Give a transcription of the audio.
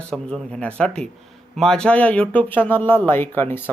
समजून घेण्यासाठी माझ्या या यूट्यूब चॅनलला लाईक आणि